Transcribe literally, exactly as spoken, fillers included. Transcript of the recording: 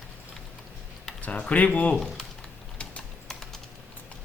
자, 그리고.